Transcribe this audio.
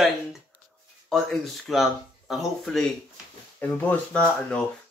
Friend on Instagram, and hopefully, if we're both smart enough,